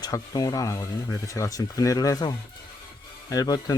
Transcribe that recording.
작동을 안 하거든요. 그래서 제가 지금 분해를 해서 L 버튼.